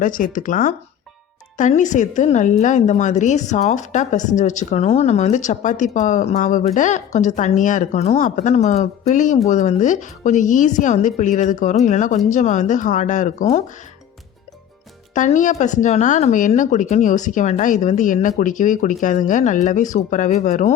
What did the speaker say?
சேர்த்துக்கலாம். தண்ணி சேர்த்து நல்லா இந்த மாதிரி சாஃப்டாக பிசைஞ்சு வச்சுக்கணும். நம்ம வந்து சப்பாத்தி மாவை விட கொஞ்சம் தண்ணியாக இருக்கணும். அப்போ தான் நம்ம பிழியும் போது வந்து கொஞ்சம் ஈஸியாக வந்து பிழியறதுக்கு வரும். இல்லைன்னா கொஞ்சமாக வந்து ஹார்டாக இருக்கும். தண்ணியாக பிசைஞ்சோன்னா நம்ம எண்ணெய் குடிக்கணும்னு யோசிக்க வேண்டாம். இது வந்து எண்ணெய் குடிக்கவே குடிக்காதுங்க, நல்லாவே சூப்பராகவே வரும்.